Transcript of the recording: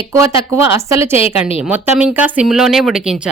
ఎక్కువ తక్కువ అస్సలు చేయకండి. మొత్తం ఇంకా సిమ్లోనే ఉడికించాలి.